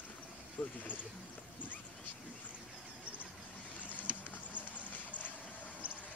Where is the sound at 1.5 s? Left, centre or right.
Left.